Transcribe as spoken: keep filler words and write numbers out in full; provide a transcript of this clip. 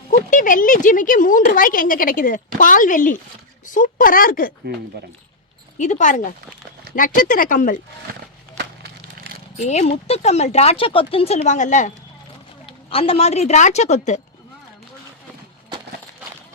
குட்டி வெள்ளி ஜிமிக்கி மூன்று ரூபாய்க்கு எங்க கிடைக்குது? பால் வெள்ளி சூப்பரா இருக்கு. ம் பாருங்க. இது பாருங்க, நட்சத்திர கம்மல். ஏ முத்து கம்மல், திராட்சை கொத்துன்னு சொல்லுவாங்கல்ல, அந்த மாதிரி திராட்சை கொத்து.